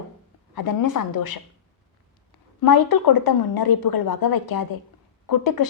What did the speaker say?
അതന്നെ സന്തോഷം. മൈക്കിൾ കൊടുത്ത മുന്നറിയിപ്പുകൾ വകവയ്ക്കാതെ കുട്ടിക്കൃഷ്ണൻ.